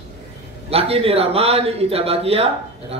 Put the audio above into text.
Lakini ramani itabakia.